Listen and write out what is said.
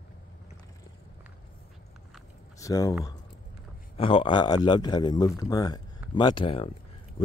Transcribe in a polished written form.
So, I'd love to have him move to my town.